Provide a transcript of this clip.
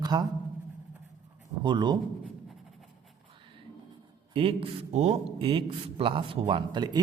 হলো এক্স ও x plus one. তাহলে।